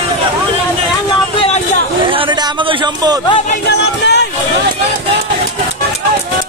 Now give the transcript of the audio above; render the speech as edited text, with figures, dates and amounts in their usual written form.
এটা আমাদের সম্পদ।